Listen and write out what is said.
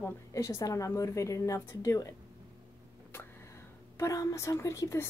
It's just that I'm not motivated enough to do it. But so I'm gonna keep this